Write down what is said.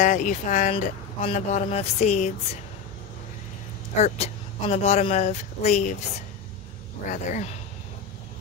That you find on the bottom of seeds, or on the bottom of leaves, rather.